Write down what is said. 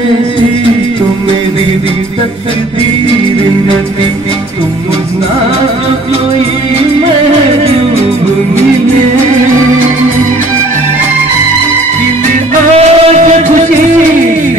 ऐसी तो मेरी तकदीर न थी, तुम सा जो कोई महबूब मिले। दिल आज खुशी।